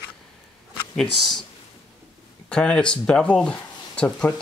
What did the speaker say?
It's beveled to put